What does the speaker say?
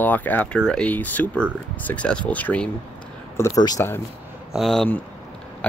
After a super successful stream for the first time. I